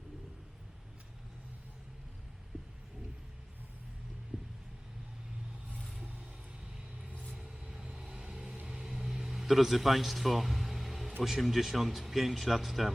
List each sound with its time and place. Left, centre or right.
2.5 s heart sounds: centre
4.3 s heart sounds: right
7.1 s vehicle: right
7.7 s vehicle: centre
11.2 s a man's voice: centre